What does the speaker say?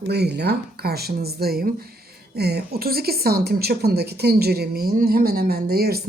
Karşınızdayım. 32 santim çapındaki tenceremin hemen hemen de yarısını